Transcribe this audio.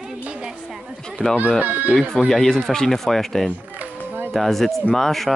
Ich glaube, irgendwo hier sind verschiedene Feuerstellen. Da sitzt Marsha.